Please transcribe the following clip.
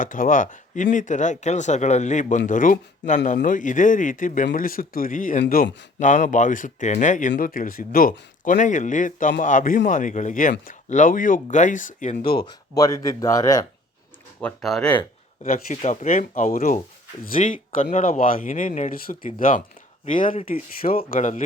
ಅಥವಾ ಇನ್ನಿತರ ಕೆಲಸಗಳಲ್ಲಿ ಬಂದರೂ ನನ್ನನ್ನು ಇದೇ ರೀತಿ ಬೆಂಬಲಿಸುತ್ತೀರಿ ಎಂದು ನಾನು ಭಾವಿಸುತ್ತೇನೆ ಎಂದು ತಿಳಿಸಿದ್ದು, ಕೊನೆಯಲ್ಲಿ ತಮ್ಮ ಅಭಿಮಾನಿಗಳಿಗೆ love you guys ಎಂದು ಬರೆದಿದ್ದಾರೆ. ಒಟ್ಟಾರೆ ರಕ್ಷಿತಾ ಪ್ರೇಮ್ ಅವರು ಜೀ ಕನ್ನಡ ವಾಹಿನಿ ನಡೆಸುತ್ತಿದ್ದ ರಿಯಾಲಿಟಿ ಶೋಗಳಲ್ಲಿ.